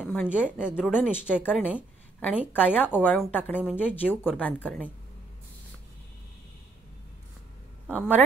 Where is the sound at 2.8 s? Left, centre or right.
Centre.